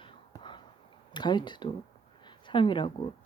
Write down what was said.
가이트도 삶이라고.